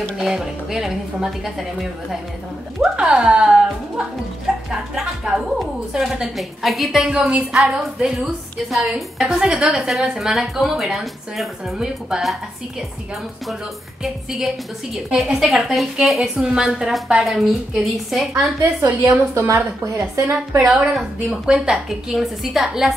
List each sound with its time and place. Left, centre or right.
0.2 s a woman's voice: centre
7.5 s a woman's voice: centre
19.0 s a woman's voice: right
20.5 s a woman's voice: centre